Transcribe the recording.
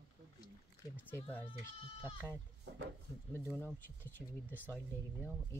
یه بچه با ارزشتی. فقط مدونم چه تا چی بید 2 سال نری بیام. این.